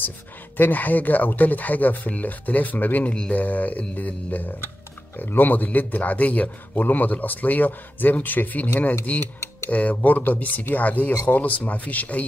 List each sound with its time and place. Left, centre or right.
0.6 s a man's voice: left